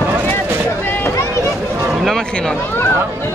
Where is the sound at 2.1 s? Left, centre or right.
Centre.